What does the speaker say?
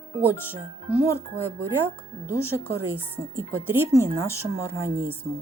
Отже, морква і буряк дуже корисні і потрібні нашому організму.